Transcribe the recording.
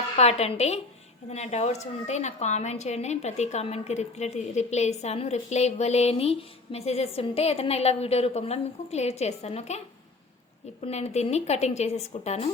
Part అంటే ఏదైనా doubts ఉంటే నాకు కామెంట్ చేయండి. నేను ప్రతి కామెంట్కి రిప్లై ఇస్తాను. రిప్లై ఇవ్వలేని మెసేజెస్ ఉంటే ఏదైనా ఇలా వీడియో రూపంలో మీకు క్లియర్ చేస్తాను. ఓకే, ఇప్పుడు నేను దీన్ని కటింగ్ చేసేసుకుంటాను.